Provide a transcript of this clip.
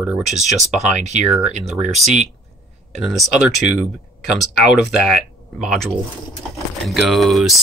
Which is just behind here in the rear seat. And then this other tube comes out of that module and goes.